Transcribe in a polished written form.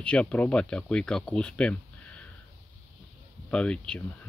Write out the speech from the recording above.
Ću ja probati ako ikako uspem, pa vidit ćemo.